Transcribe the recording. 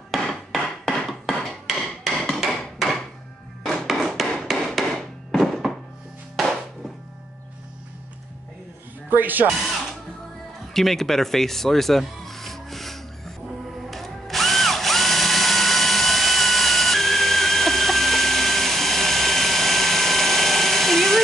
Great shot. Do you make a better face, Larissa?